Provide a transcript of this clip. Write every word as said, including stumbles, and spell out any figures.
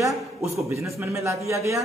उसको बिजनेसमैन में ला दिया गया।